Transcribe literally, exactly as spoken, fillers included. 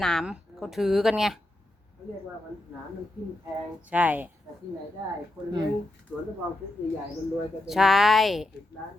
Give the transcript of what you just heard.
นามเขาถือกันไง เขาเรียกว่ามันหนามมันทิ่มแทง ใช่ แต่ที่ไหนได้ คนเลี้ยงสวนตะบองเพชรใหญ่ๆมันรวยกันเป็น ใช่ สิบล้าน